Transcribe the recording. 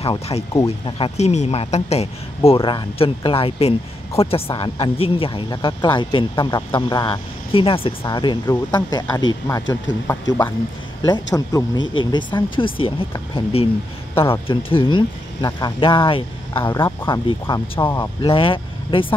ชาวไทยกุยนะคะที่มีมาตั้งแต่โบราณจนกลายเป็นคชสารอันยิ่งใหญ่ และก็กลายเป็นตำรับตำราที่น่าศึกษาเรียนรู้ตั้งแต่อดีตมาจนถึงปัจจุบัน และชนกลุ่มนี้เองได้สร้างชื่อเสียงให้กับแผ่นดิน ตลอดจนถึงนะคะได้รับความดีความชอบและได้สร้าง